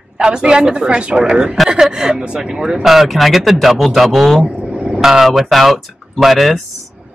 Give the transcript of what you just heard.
That was the end of the first order. And the second order? Can I get the double double without lettuce?